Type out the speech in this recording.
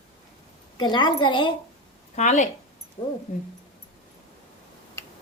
రాదు కరే. కాలే.